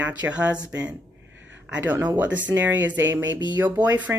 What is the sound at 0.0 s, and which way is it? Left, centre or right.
Speech, centre.